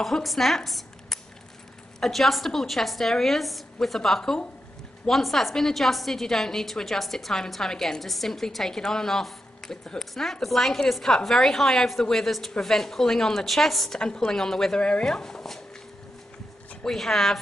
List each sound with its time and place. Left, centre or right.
0.0 s a woman's voice: centre
4.2 s a woman's voice: centre
5.0 s a woman's voice: centre
16.8 s a woman's voice: centre